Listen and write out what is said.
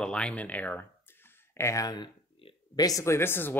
Alignment error. And basically this is